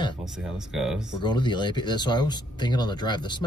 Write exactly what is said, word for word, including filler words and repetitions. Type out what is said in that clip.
We'll see how this goes. We're going to the L A P. So I was thinking on the drive, this might